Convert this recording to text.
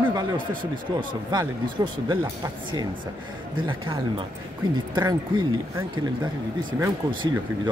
Lui vale lo stesso discorso, vale il discorso della pazienza, della calma, quindi tranquilli anche nel dare giudizi, ma è un consiglio che vi do.